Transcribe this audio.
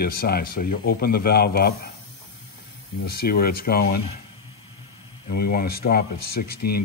PSI. So you open the valve up and you'll see where it's going. And we want to stop at 16.